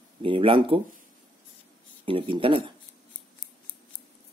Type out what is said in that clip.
Viene blanco y no pinta nada.